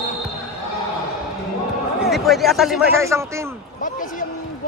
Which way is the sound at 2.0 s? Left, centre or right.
Centre.